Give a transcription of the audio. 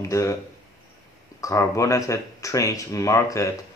The carbonated drink market.